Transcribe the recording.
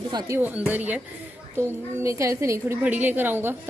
दिखाती है, वो अंदर ही है, तो मैं कह रहे थे नहीं थोड़ी बड़ी लेकर आऊँगा।